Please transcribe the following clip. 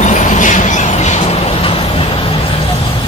(no speech)